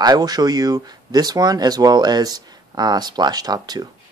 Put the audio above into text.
I will show you this one as well as Splashtop 2.